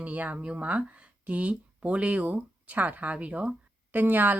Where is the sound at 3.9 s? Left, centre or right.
Right.